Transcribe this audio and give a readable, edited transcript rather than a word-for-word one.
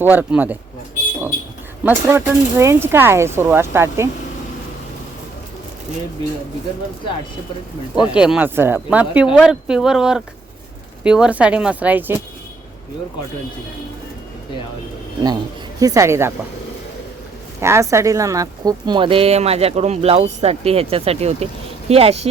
वर्कमध्ये. मसरा cotton range काय आहे सुरुवात, स्टार्टिंग? ते बिगर वर्कचं 800पर्यंत मिळतं. ओके, मसरा मग pure work, pure sari मसरायची. Pure कॉटनची ते available. नाही, ही साडी दाखवा. ह्या साडीला ना खूप मध्ये माझ्याकडून ब्लाऊजसाठी ह्याच्यासाठी होती ही अशी.